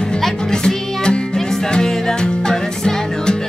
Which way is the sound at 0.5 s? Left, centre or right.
Centre.